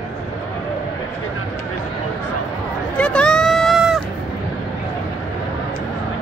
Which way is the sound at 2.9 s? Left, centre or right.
Centre.